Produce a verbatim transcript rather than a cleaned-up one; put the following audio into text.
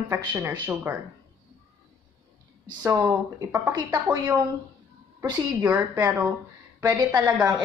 Confectioner sugar. So, ipapakita ko yung procedure, pero pwede talagang.